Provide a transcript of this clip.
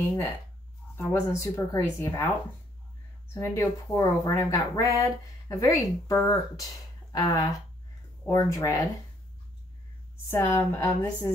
That I wasn't super crazy about. So I'm gonna do a pour over, and I've got red, a very burnt orange red. Some, this is